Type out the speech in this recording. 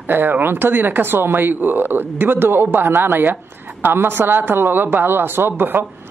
Cuntadiina ka soomay, dibadda waa u baahnaanaya ama salaata looga baahdo ha soo baxo.